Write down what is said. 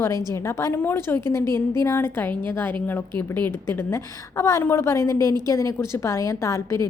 പറയും ചെയ്യണ്ട. അപ്പോൾ അനുമോൾ ചോദിക്കുന്നുണ്ട്, എന്തിനാണ് കഴിഞ്ഞ കാര്യങ്ങളൊക്കെ ഇവിടെ എടുത്തിടുന്നത്? അപ്പോൾ അനുമോൾ പറയുന്നുണ്ട്, എനിക്കതിനെക്കുറിച്ച് പറയാൻ താല്പര്യമില്ല.